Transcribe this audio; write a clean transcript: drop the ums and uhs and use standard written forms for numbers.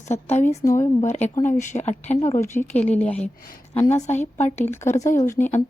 27 November 1998 रोजी केलेली आहे. अण्णासाहेब पाटील कर्ज योजने.